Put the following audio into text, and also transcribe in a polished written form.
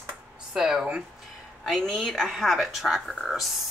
So I need a habit tracker.